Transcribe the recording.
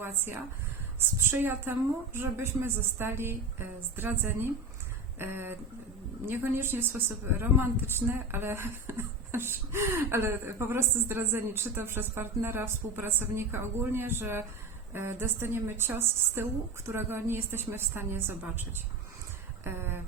Sprzyja temu, żebyśmy zostali zdradzeni. Niekoniecznie w sposób romantyczny, ale po prostu zdradzeni, czy to przez partnera, współpracownika ogólnie, że dostaniemy cios z tyłu, którego nie jesteśmy w stanie zobaczyć.